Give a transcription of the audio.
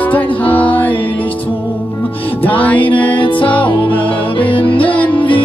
Dein Heiligtum, deine Zauber binden.